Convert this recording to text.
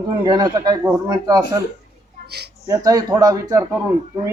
समजून घेण्याचा काही गव्हर्नमेंटचा असेल त्याचाही थोडा विचार करून तुम्ही.